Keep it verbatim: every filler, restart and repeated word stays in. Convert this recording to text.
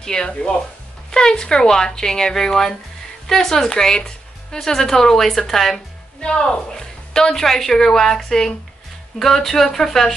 You. You're welcome. Thanks for watching, everyone. This was great. This was a total waste of time. No. Don't try sugar waxing. Go to a professional.